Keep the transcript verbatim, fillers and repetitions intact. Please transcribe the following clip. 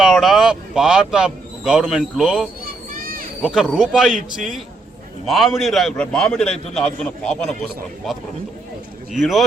ఆవిడ పాత గవర్నమెంట్లో ఒక రూపాయి ఇచ్చి మామిడి రై- మామిడి రైతుల్ని ఆదుకున్న పాపన పోలే పాత ప్రభుత్వం. ఈరోజు.